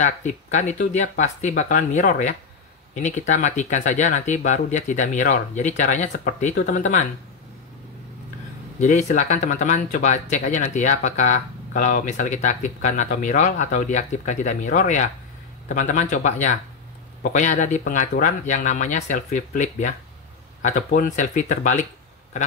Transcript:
Aktifkan itu dia pasti bakalan mirror ya. Ini kita matikan saja, nanti baru dia tidak mirror. Jadi caranya seperti itu teman-teman. Jadi silakan teman-teman coba cek aja nanti ya, apakah kalau misalnya kita aktifkan atau mirror atau diaktifkan tidak mirror ya. Teman-teman coba ya. Pokoknya ada di pengaturan yang namanya selfie flip ya, ataupun selfie terbalik. Kadang